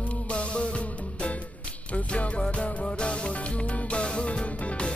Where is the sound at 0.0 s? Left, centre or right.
Left.